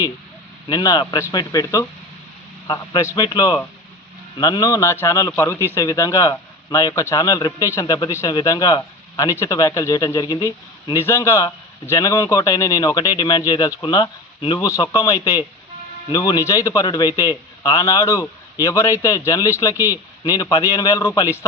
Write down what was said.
నిన్న press meet పెడుతూ ఆ ప్రెస్ మీట్లో నన్ను నా ఛానల్ పరువు తీసే విధంగా, నా యొక్క ఛానల్ రెప్యుటేషన్ దెబ్బతీసే విధంగా అనిశ్చిత వ్యాఖ్యలు చేయడం జరిగింది. నిజంగా జనగం కోటైనా నేను ఒకటే డిమాండ్ చేయదలుచుకున్నా, నువ్వు సొక్కమైతే, నువ్వు నిజాయితీపరుడివైతే ఆనాడు ఎవరైతే జర్నలిస్టులకి నేను 15,000 రూపాయలు ఇస్తా.